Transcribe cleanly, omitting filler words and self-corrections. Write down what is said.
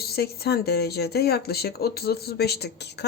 180 derecede yaklaşık 30-35 dakika.